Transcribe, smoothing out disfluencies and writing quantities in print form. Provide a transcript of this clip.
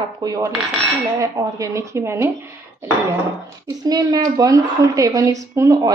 आप कोई और ले सकते हैं, मैं ऑर्गेनिक ही मैंने लिया है। इसमें मैं 1 full table spoon.